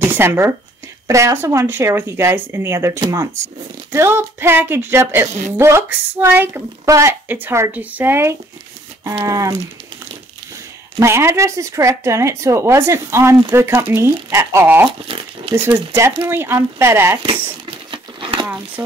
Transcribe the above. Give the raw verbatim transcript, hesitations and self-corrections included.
December. But I also wanted to share with you guys in the other two months. Still packaged up, it looks like, but it's hard to say. Um, my address is correct on it, so it wasn't on the company at all. This was definitely on FedEx. Um, so